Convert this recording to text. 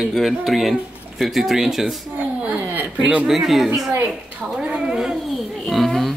A good 3 and 53 inches. Pretty sure Look how big he is. Be like taller than me.